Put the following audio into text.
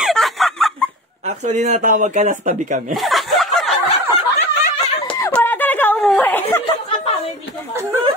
Actually, natawag ka na sa tabi kami. Wala talaga umuwi. Video ka pa, may video ka.